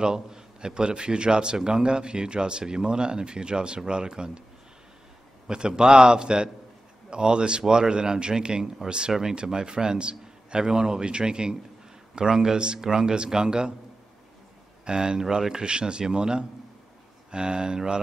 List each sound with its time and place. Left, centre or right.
0.0 s a man's voice: right
5.5 s a man's voice: right
14.9 s a man's voice: right